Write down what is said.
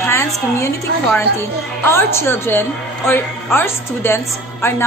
Enhanced community quarantine, our children or our students are